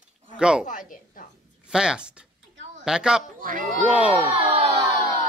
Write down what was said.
Go. 快点到。 Fast. Back up. Whoa.